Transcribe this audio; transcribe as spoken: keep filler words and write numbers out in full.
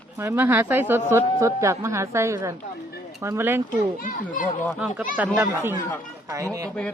หอยมหาไส้สดสดสดจากมหาไส้สัน หอยแมลงภู่ น้องกับตันดำสิง ขายเนี่ย